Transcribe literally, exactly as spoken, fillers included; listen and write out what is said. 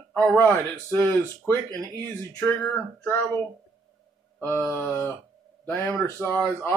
All right, it says quick and easy trigger travel, uh, diameter size.